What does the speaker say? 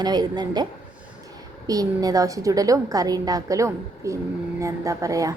വരുന്നുണ്ട്. പിന്നെ ദോശ ചുടലും കറി ഉണ്ടാക്കലും പിന്നെന്താ പറയുക.